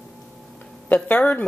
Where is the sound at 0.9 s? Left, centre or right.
Left.